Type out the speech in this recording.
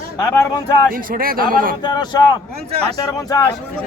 1250। 300 টাকা দাও মামা। 1300, 1350।